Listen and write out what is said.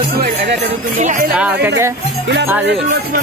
Okey, okey.